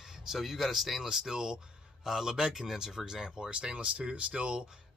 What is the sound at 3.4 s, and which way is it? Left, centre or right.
Speech, right.